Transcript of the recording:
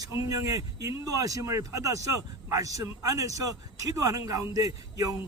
성령의 인도하심을 받아서 말씀 안에서 기도하는 가운데.